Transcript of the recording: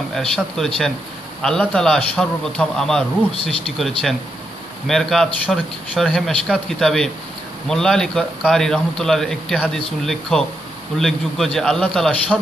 এরশাদ করেছেন, আল্লাহ তাআলা সর্বপ্রথম আমার রূহ সৃষ্টি করেছেন। মেরকাত শরহে মেশকাত কিতাবে মোল্লা আলী কারি রহমতুল্লাহর একটি হাদিস উল্লেখযোগ্য যে আল্লাহ তাআলা।